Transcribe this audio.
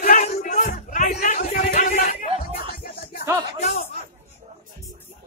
Stop.